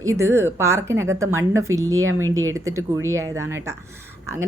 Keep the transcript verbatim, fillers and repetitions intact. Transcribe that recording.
ഇത് പാർക്കിനകത്ത് മണ്ണ് ഫില്ല് ചെയ്യാൻ വേണ്ടി എടുത്തിട്ട് കുഴിയായതാണ് കേട്ടോ. അങ്ങനെ.